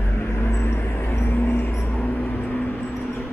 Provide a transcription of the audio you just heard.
(no speech)